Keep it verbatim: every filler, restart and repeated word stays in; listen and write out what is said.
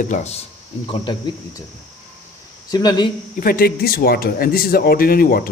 Glass in contact with each other. Similarly, if I take this water, and this is the ordinary water.